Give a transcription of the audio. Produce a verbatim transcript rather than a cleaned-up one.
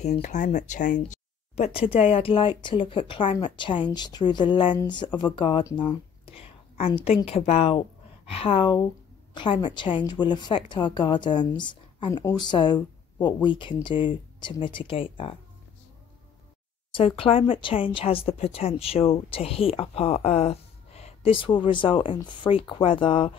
And climate change. But today I'd like to look at climate change through the lens of a gardener and think about how climate change will affect our gardens and also what we can do to mitigate that. So climate change has the potential to heat up our earth. This will result in freak weather.